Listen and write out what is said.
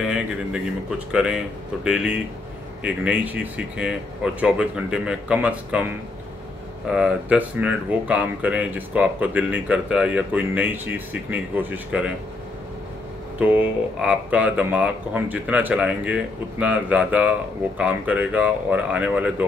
हैं कि ज़िंदगी में कुछ करें तो डेली एक नई चीज़ सीखें और 24 घंटे में कम अज़ कम 10 मिनट वो काम करें जिसको आपका दिल नहीं करता, या कोई नई चीज़ सीखने की कोशिश करें। तो आपका दिमाग को हम जितना चलाएंगे उतना ज़्यादा वो काम करेगा और आने वाले दौर।